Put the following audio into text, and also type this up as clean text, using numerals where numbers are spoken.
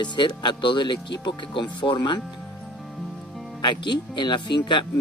Agradecer a todo el equipo que conforman aquí en la finca.